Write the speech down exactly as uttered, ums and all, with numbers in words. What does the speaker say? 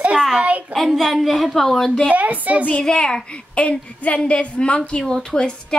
That, like, and then the hippo will, will be there, and then this monkey will twist.